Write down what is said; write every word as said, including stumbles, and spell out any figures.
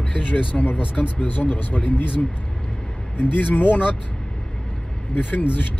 Hijra ist nochmal was ganz Besonderes, weil in diesem, in diesem Monat befinden sich